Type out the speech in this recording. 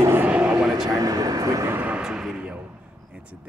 I want to chime in with a quick impromptu video, and today.